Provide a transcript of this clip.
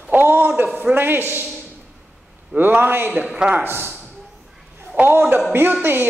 All the flesh like the grass. All the beauty.